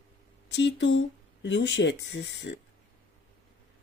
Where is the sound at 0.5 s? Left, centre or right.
Left.